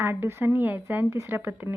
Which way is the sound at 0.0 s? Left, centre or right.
Right.